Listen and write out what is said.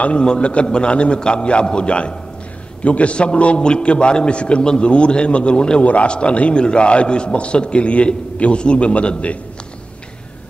ममलकत बनाने में कामयाब हो जाएं, क्योंकि सब लोग मुल्क के बारे में फ़िक्रमंद ज़रूर हैं, मगर उन्हें वो रास्ता नहीं मिल रहा है जो इस मकसद के लिए के हुसूल में मदद दे।